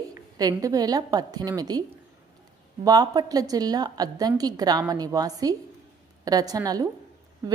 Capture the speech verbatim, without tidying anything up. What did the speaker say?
రెండు వేల పద్దెనిమిది. బాపట్ల జిల్లా అద్దంకి గ్రామ నివాసి. రచనలు.